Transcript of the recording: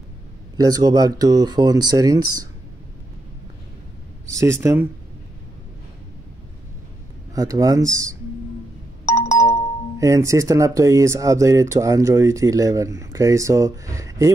Let's go back to phone settings, system, advanced, and system update is updated to Android 11. Okay, so it